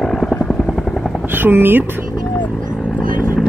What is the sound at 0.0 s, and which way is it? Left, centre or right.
Vehicle, centre.